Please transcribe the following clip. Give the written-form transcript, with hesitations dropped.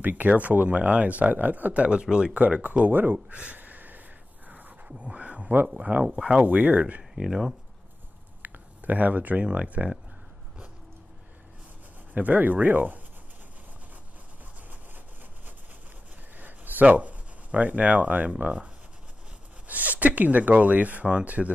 Be careful with my eyes. I thought that was really kind of cool. How weird, you know, to have a dream like that. And very real. So, right now I'm sticking the GoLeaf onto the